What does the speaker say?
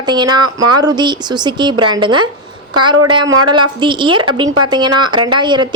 பார்த்தீங்கன்னா மாருதி சுசுகி பிராண்டுங்க. காரோட model of the year அப்படின்னு பார்த்தீங்கன்னா 2000.